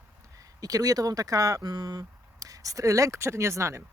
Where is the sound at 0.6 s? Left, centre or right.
Right.